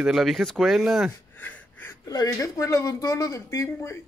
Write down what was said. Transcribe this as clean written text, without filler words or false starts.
De la vieja escuela. De la vieja escuela son todos los del team, güey.